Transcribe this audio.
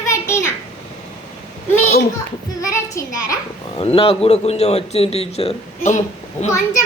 పెట్టిన. మీకు ఫీవర్ వచ్చిందారా? నాకు కూడా కొంచెం వచ్చింది టీచర్. అమ్మ. కొంచెం.